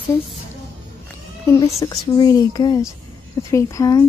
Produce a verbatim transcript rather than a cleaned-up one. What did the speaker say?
I think this looks really good for three pounds.